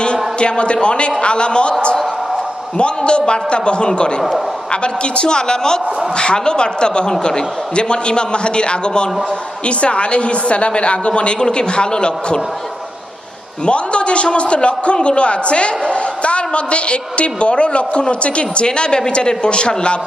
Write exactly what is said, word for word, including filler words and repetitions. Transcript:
কিয়ামতের অনেক আলামত মন্দ বার্তা বহন করে, আবার কিছু আলামত ভালো বার্তা বহন করে। যেমন ইমাম মাহাদির আগমন, ঈসা আলাইহিস সালামের আগমন, এগুলো কি ভালো লক্ষণ। মন্দ যে সমস্ত লক্ষণগুলো আছে তার মধ্যে একটি বড় লক্ষণ হচ্ছে কি জেনা ব্যভিচারের প্রসার লাভ।